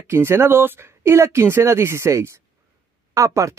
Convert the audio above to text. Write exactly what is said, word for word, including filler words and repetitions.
Quincena dos y la quincena dieciséis. A partir